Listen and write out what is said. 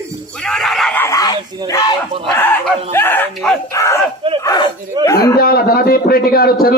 నంద్యాల ధనదీప్ రెడ్డి గారు.